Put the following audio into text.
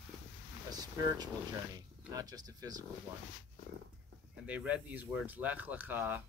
A spiritual journey, not just a physical one. And they read these words, Lech Lecha.